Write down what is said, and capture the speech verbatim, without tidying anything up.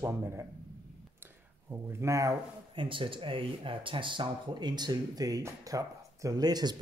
One minute. Well, we've now entered a uh, test sample into the cup. The lid has